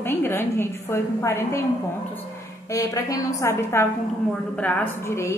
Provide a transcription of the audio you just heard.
Bem grande, gente, foi com 41 pontos. Pra quem não sabe, ele tava com um tumor no braço direito.